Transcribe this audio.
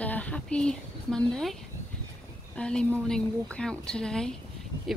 Happy Monday. Early morning walk out today. It